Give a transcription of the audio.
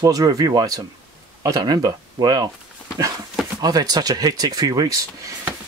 Was a review item. I don't remember. Well, I've had such a hectic few weeks.